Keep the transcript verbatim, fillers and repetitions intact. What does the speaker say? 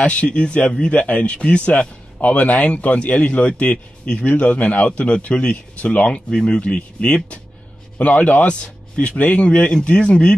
Aschi ist ja wieder ein Spießer. Aber nein, ganz ehrlich Leute, ich will, dass mein Auto natürlich so lang wie möglich lebt. Und all das besprechen wir in diesem Video.